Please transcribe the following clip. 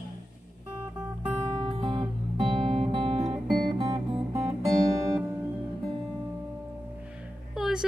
Hoje